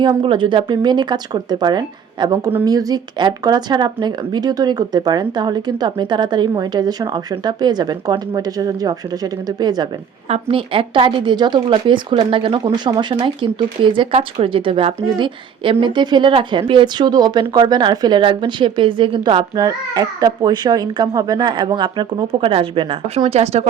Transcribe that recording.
নিয়মগুলো যদি আপনি মেনে কাজ করতে পারেন এবং কোনো মিউজিক অ্যাড করা ছাড়া আপনি ভিডিও তৈরি করতে পারেন, তাহলে কিন্তু আপনি তাড়াতাড়ি মনিটাইজেশন অপশনটা পেয়ে যাবেন। কন্টেন্ট মনিটাইজেশন যে অপশনটা সেটা কিন্তু পেয়ে যাবেন। আপনি একটা আইডি দিয়ে যতগুলো পেজ খুলেন না কেন কোনো সমস্যা নাই, কিন্তু পেজে কাজ করে যেতে হবে। আপনি যদি এমনিতে ফেলে রাখেন, পেজ শুধু ওপেন করবেন আর ফেলে রাখবেন, সে পেজ দিয়ে কিন্তু আপনার একটা পয়সাও ইনকাম হবে না এবং আপনার কোনো উপকার আসবে না। সবসময় চেষ্টা।